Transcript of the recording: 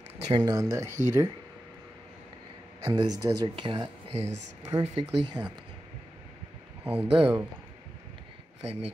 Turned on the heater, and this desert cat is perfectly happy. Although, if I make